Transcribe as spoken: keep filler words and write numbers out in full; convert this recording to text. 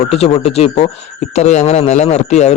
പൊട്ടിച്ച് പൊട്ടിച്ച് ഇപ്പോൾ ഇത്രയും അങ്ങനെ നിലനിർത്തി അവർ.